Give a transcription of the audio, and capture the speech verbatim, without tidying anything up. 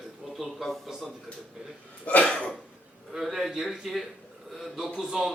Oturup kalkmasına dikkat etmeli. Öyle gelir ki dokuz on.